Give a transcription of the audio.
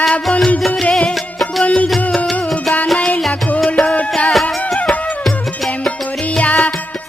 বন্ধুরে বন্ধু বানাইলা কুলোটা, প্রেম করিয়া।